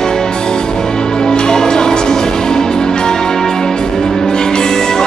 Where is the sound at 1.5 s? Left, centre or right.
Left.